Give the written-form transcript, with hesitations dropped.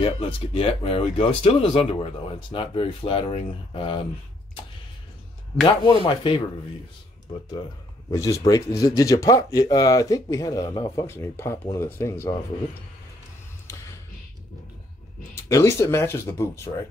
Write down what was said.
Yep, let's get, yeah, there we go. Still in his underwear, though. It's not very flattering. Not one of my favorite reviews, but we just break. Did you pop? I think we had a malfunction. You pop one of the things off of it. At least it matches the boots, right?